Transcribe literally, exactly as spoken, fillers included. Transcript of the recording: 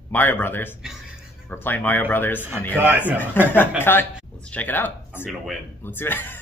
Mario Brothers. We're playing Mario Brothers on the Cut. N E S. Cut. Let's check it out. I'm gonna win. Let's see what.